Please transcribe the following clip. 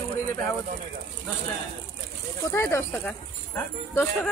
উড়ে যাবে হাওয়াতে। 10 টাকা। কোথায় 10 টাকা? 10 টাকা।